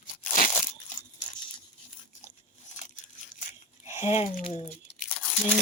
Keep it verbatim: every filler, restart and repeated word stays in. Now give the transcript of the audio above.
แห้งเลย ไม่